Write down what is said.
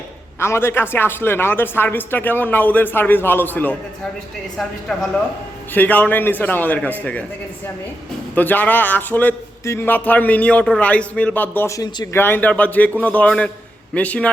আমাদের কাছে আসলেন, আমাদের সার্ভিসটা কেমন না ওদের সার্ভিস ভালো ছিল? এই সার্ভিসটা ভালো। সেই কারণে নিছেন আমাদের কাছ থেকে। থেকে নিছি আমি। তো যারা আসলে তিন মাথার mini auto rice mill বা 10 ইঞ্চি গ্রাইন্ডার বা যে কোনো ধরনের মেশিনারি।